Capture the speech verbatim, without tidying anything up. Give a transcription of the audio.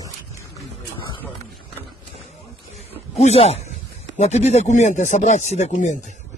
Кузя, на тобі документы, собрать все документы.